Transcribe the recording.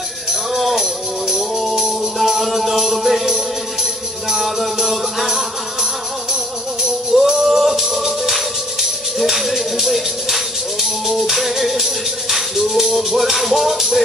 Oh, not another man, not another hour. Oh, don't make me wait. Oh, baby, know what I want.